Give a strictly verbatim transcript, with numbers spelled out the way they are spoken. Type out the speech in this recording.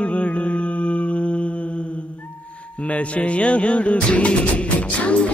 ಇವಳು ನಶೆಯ ಹುಡುಗಿ.